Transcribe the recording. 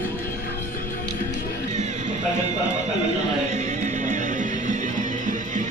Matagal pa, matagal na kaya.